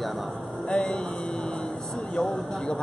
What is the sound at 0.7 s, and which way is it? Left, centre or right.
Speech, left.